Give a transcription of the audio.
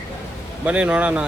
ಬನ್ನಿ ನೋಡೋಣ.